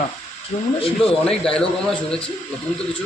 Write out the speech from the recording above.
এগুলো অনেক ডায়লগ আমরা শুনেছি, নতুন তো কিছু।